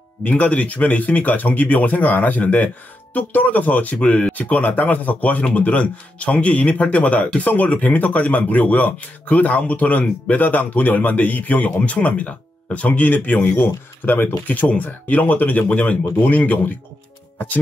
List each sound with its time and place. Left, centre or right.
0.2 s a man's voice: left